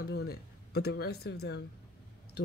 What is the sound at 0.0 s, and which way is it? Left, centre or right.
Speech, left.